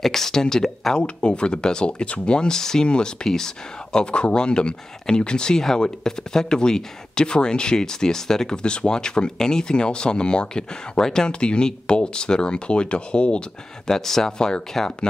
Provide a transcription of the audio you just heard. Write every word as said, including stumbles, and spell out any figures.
extended out over the bezel. It's one seamless piece of corundum, and you can see how it effectively differentiates the aesthetic of this watch from anything else on the market, right down to the unique bolts that are employed to hold that sapphire cap. Now,